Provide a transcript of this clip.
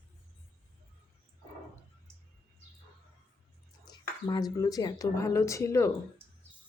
মাছগুলো যে এত ভালো ছিল।